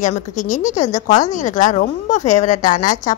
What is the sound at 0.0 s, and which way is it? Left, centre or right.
Speech, left.